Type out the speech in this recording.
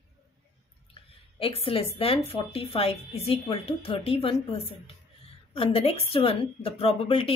X less than 45 is equal to 31%. And the next one, the probability